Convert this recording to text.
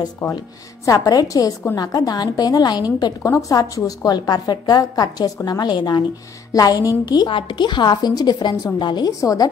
చేసుకోవాలి. సపరేట్ చేసుకున్నాక దానిపైన లైనింగ్ పెట్టుకొని ఒకసారి చూసుకోవాలి పర్ఫెక్ట్గా కట్ చేసుకున్నామా లేదా అని. లైనింగ్కి వాటికి half inch difference ఉండాలి, సో that.